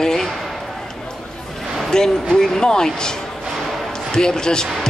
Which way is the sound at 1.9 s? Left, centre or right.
Left.